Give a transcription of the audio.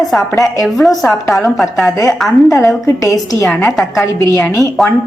சாப்பிட எவ்வளோ சாப்பிட்டாலும் பத்தாது, அந்த அளவுக்கு டேஸ்டியான தக்காளி பிரியாணி. 1.